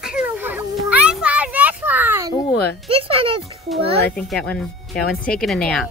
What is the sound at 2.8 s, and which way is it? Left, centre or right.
Speech, centre.